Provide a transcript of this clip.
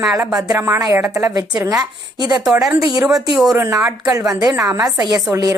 மேலே பத்திரமான இடத்துல வச்சிருங்க. இதை தொடர்ந்து 21 நாட்கள் வந்து நாம செய்ய சொல்லி.